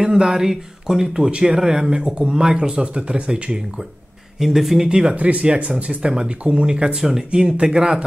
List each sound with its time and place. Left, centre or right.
0.0 s speech: right
4.4 s speech: centre
4.8 s speech: right
5.1 s speech: right